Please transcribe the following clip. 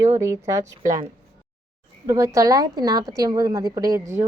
Recharge plan. ரூபாய் 949 மதிப்புடைய ஜியோ.